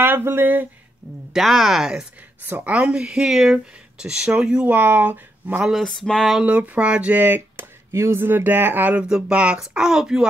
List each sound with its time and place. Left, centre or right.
0.0 s speech: right
1.3 s speech: centre
2.5 s speech: centre
5.8 s speech: centre
6.4 s speech: centre
9.0 s speech: centre